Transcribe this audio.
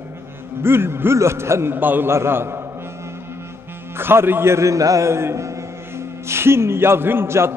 bülbül öten bağlara. Kar yerine kin yağınca.